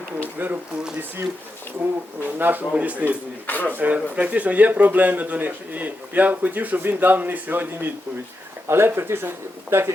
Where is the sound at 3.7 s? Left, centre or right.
Right.